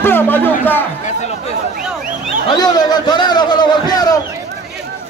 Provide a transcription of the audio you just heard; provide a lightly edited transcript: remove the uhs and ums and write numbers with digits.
Mayuca. Ayuden al torero que lo golpearon.